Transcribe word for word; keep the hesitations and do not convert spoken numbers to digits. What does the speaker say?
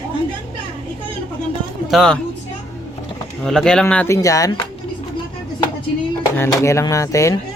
Ito. O, lagay lang natin dyan. Ayan, lagay lang natin.